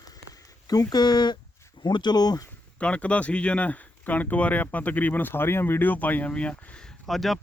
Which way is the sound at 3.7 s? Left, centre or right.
Left.